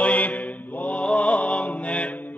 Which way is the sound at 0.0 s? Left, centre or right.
Left.